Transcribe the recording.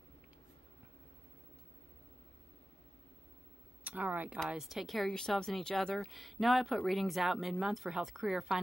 All right, guys, take care of yourselves and each other. Now I put readings out mid-month for health, career, finance.